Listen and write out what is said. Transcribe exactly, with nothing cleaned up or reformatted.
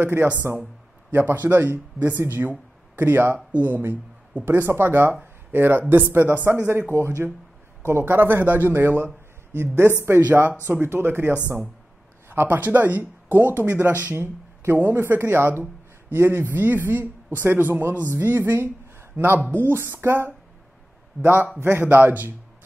A criação. E a partir daí decidiu criar o homem. O preço a pagar era despedaçar a misericórdia, colocar a verdade nela e despejar sobre toda a criação. A partir daí, conta o Midrashim que o homem foi criado e ele vive, os seres humanos vivem na busca da verdade.